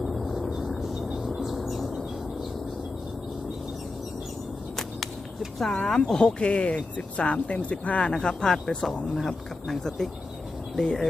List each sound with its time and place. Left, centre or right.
0.0 s vehicle: centre
0.7 s a sound: centre
5.8 s speech: centre